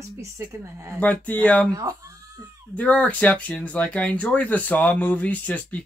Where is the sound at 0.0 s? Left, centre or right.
Right.